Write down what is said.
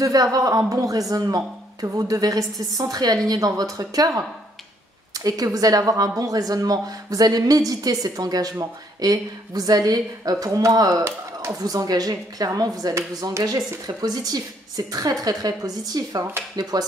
Devez avoir un bon raisonnement, que vous devez rester centré, aligné dans votre cœur et que vous allez avoir un bon raisonnement. Vous allez méditer cet engagement et vous allez, pour moi, vous engager. Clairement, vous allez vous engager. C'est très positif. C'est très, très, très positif, hein, les poissons.